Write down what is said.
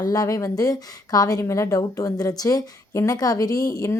நல்லாவே வந்து காவேரி மேலே டவுட் வந்துருச்சு. என்ன காவேரி, என்ன?